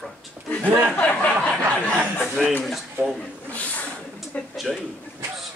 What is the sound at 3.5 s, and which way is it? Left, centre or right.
Speech, left.